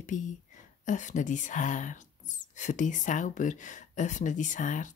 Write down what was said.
Liebe, öffne dein Herz für dich selber, öffne dein Herz.